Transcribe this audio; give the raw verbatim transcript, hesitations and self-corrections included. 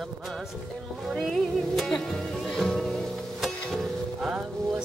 Más que morir. Agua.